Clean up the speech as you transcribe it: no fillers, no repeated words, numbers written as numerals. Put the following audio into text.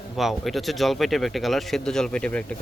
Wow, এটা হচ্ছে জলপাই টাইপের একটা কালার, সেদ্ধ জলপাই টাইপের একটা।